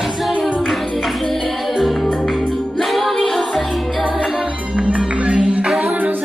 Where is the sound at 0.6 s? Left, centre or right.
Centre.